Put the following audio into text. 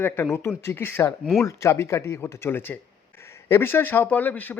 একটা নতুন চিকিৎসার মূল চাবিকাঠি হতে চলেছে। এ বিষয়ে সাও পাওলো বিশ্ববিদ্যালয়।